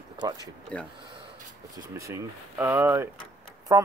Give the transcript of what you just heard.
The clutching. Yeah. That is missing. From